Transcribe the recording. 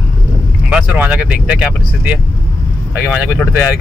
बस फिर वहाँ जाके देखते हैं क्या परिस्थिति है, आगे वहाँ जाके थोड़ी तैयारी।